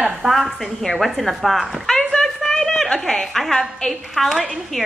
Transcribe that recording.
A box in here. What's in the box? I'm so excited. Okay, I have a palette in here.